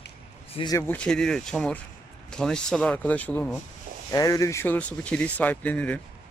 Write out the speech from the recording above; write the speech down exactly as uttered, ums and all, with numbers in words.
Sizce bu kediyle Çamur tanışsalar arkadaş olur mu? Eğer öyle bir şey olursa bu kediyi sahiplenirim.